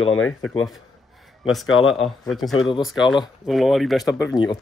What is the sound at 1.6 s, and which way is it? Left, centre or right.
Speech, left.